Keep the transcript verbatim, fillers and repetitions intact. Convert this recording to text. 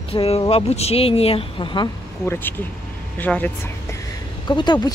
Обучение. Ага, курочки жарятся. Какое-то обучение.